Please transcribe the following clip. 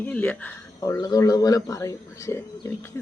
ഇല്ല, ഉള്ളതുള്ളത് പോലെ പറയും. പക്ഷേ എനിക്ക്.